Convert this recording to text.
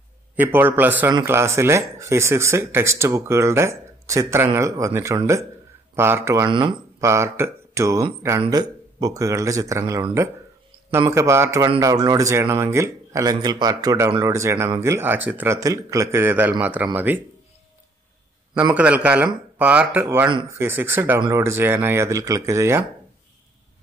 ഇപ്പോൾ +1 ക്ലാസ്സിലെ physics text ബുക്കുകളുടെ ചിത്രങ്ങൾ വന്നിട്ടുണ്ട്. പാർട്ട് 1ഉം പാർട്ട് 2ഉം രണ്ട് ബുക്കുകളുടെ ചിത്രങ്ങളുണ്ട്. നമുക്ക് പാർട്ട് 1 ഡൗൺലോഡ് ചെയ്യണമെങ്കിൽ അല്ലെങ്കിൽ പാർട്ട് 2 ഡൗൺലോഡ് ചെയ്യണമെങ്കിൽ ആ ചിത്രത്തിൽ ക്ലിക്ക് ചെയ്താൽ മാത്രം മതി. നമുക്ക് തൽക്കാലം part 1 physics download ചെയ്യാനായി അതിൽ ക്ലിക്ക് ചെയ്യാം.